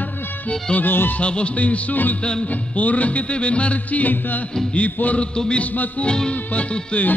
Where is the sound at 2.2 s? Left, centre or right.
Left.